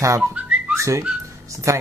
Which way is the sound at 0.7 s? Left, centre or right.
Right.